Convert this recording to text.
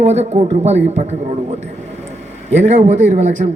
పోతే కోటి రూపాయలు ఈ పక్కకు రోడ్డు పోతే, వెనకకు పోతే 20 లక్షలు.